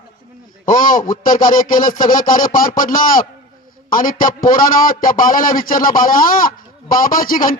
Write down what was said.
हो, उत्तर कार्य केलं, सगळं कार्य पार पडलं. आणि त्या पोरानं त्या बाळाला विचारलं, बाळा, बाबाची घंटा.